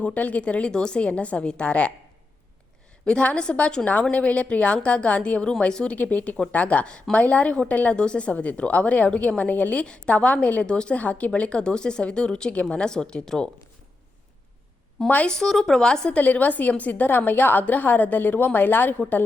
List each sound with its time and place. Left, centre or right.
0.0 s a woman's voice: left
3.1 s a woman's voice: left
6.8 s a woman's voice: centre
9.8 s a woman's voice: left
15.3 s a woman's voice: centre
16.1 s a woman's voice: left